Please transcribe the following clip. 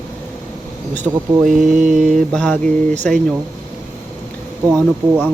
Gusto ko po ibahagi sa inyo kung ano po ang